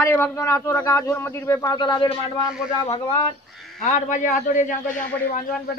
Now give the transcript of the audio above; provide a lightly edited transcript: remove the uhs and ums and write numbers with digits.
अरे भक्तोन आचो रखा, झूर मती रुपये पावतला बेल मांडवान बोजा भगवान। 8 बजे हातोड़े जांको जांपड़ी वांजवान।